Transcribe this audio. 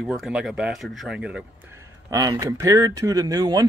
Working like a bastard to try and get it out. Compared to the new one,